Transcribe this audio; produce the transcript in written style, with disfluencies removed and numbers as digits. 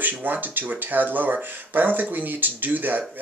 If she wanted to, a tad lower, but I don't think we need to do that.